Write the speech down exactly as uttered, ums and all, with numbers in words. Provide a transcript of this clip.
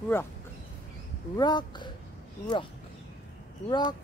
Rock, rock, rock, rock.